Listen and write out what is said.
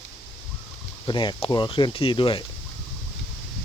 แผนกครัวเคลื่อนที่ด้วย